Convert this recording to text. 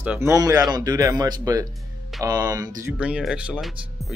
Stuff. Normally I don't do that much, but did you bring your extra lights?